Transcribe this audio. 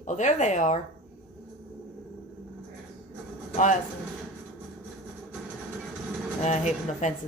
Oh, there they are. Oh, I hate when the fences.